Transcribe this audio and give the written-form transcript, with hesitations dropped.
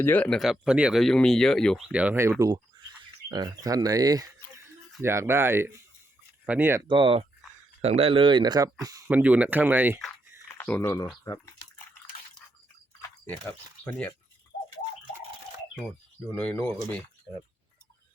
เยอะนะครับพะเนียดก็ยังมีเยอะอยู่ เดี๋ยวให้ดู ท่านไหน อยากได้ พะเนียดก็ สั่งได้เลยนะครับ มันอยู่ข้างใน โน่นโน่นโน่นครับ เนี่ยครับพะเนียด โน่นอยู่ในโน่นก็มีนะครับ